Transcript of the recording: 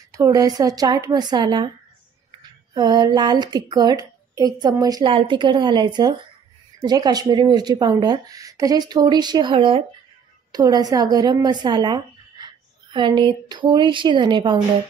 थोडासा चाट मसाला, लाल तिखट, 1 चम्मच लाल तिखट घालायचं म्हणजे काश्मीरी मिरची पावडर, तसेच थोडीशी हळद, थोडासा गरम मसाला आणि थोडीशी धने पावडर.